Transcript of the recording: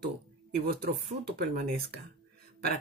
Y vuestro fruto permanezca, para